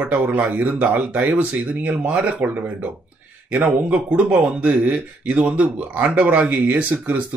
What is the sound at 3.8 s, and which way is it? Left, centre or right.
Speech, right.